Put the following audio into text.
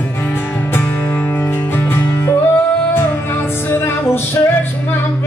Oh, I said I will search my